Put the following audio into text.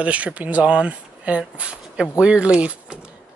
Weather stripping's on, and it weirdly.